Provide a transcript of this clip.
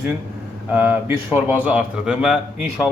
Gün bir şorbacı artırdım və inşallah.